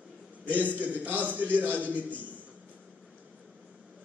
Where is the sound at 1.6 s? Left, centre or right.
Left.